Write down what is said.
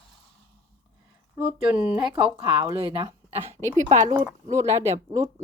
รูดจนให้เขาขาวเลยนะ อ่ะ นี่พี่ปารูดแล้วเดี๋ยวรูด